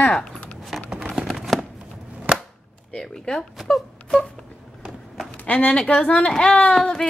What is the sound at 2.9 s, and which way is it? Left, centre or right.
Speech, centre.